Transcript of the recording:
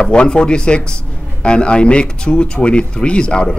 146 and I make two 23s out of